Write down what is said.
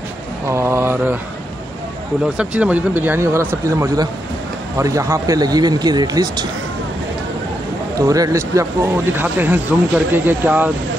और कूलर सब चीज़ें मौजूद हैं, बिरयानी वगैरह सब चीज़ें मौजूद हैं। और यहाँ पे लगी हुई इनकी रेट लिस्ट, तो रेट लिस्ट भी आपको दिखाते हैं जूम करके कि क्या।